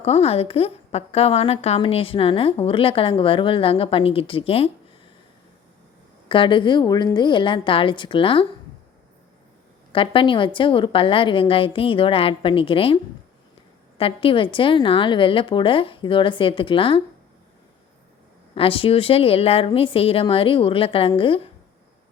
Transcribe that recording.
அதுக்கு பக்காவான காம்பினேஷனான உருளைக்கிழங்கு வறுவல் தாங்க பண்ணிக்கிட்டு இருக்கேன். கடுகு, உளுந்து எல்லாம் தாளிச்சுக்கலாம். கட் பண்ணி வச்ச ஒரு பல்லாரி வெங்காயத்தையும் இதோடு ஆட் பண்ணிக்கிறேன். தட்டி வச்ச 4 வெள்ளைப்பூடை இதோடு சேர்த்துக்கலாம். அஸ் யூஷுவல் எல்லாருமே செய்கிற மாதிரி உருளைக்கிழங்கு.